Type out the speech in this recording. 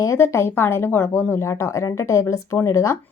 ഏത് ടൈപ്പ് ആണെങ്കിലും കുഴപ്പമൊന്നുമില്ല കേട്ടോ. 2 ടേബിൾ സ്പൂൺ ഇടുക.